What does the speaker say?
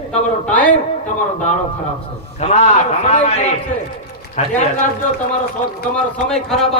તમારો ટાઈમ, તમારો દાડો ખરાબ છે. ખમા ખમા સમય ખરાબ છે. ધ્યાન રાખજો, તમારો સમય ખરાબ.